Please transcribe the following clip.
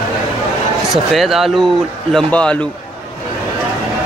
सफ़ेद आलू, लंबा आलू।